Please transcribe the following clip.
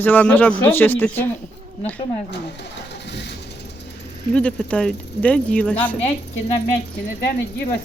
Взяла ножа, буду чистити. На що мене знімати? Люди питають, де ділася? На метті, ніде не ділася.